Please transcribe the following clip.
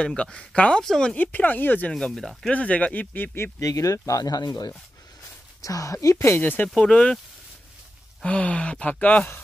됩니까? 광합성은 잎이랑 이어지는 겁니다. 그래서 제가 잎, 잎, 잎 얘기를 많이 하는 거예요. 자, 잎에 이제 세포를 바꿔.